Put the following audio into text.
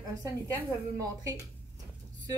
Un seul item, je vais vous le montrer sur